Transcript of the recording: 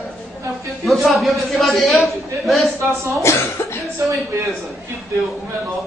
É porque Não sabíamos quem vai ganhar, né? Teve a licitação, venceu uma empresa que deu o menor.